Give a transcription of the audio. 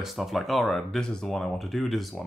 Stuff like, all right, this is the one I want to do, this is the one.